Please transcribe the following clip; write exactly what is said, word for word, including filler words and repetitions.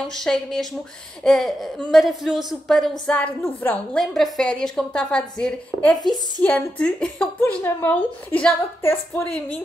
Um cheiro mesmo uh, maravilhoso para usar no verão. Lembra férias, como estava a dizer, é viciante. Eu pus na mão e já me apetece pôr em mim.